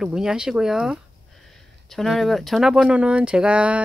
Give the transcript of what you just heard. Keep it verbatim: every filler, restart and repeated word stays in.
문의하시고요. 전화, 전화번호는 제가.